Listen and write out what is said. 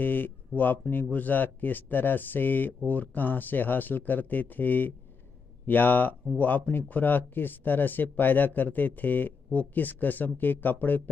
वो अपनी ग़िज़ा किस तरह से और कहाँ से हासिल करते थे, या वो अपनी खुराक किस तरह से पैदा करते थे, वो किस किस्म के कपड़े।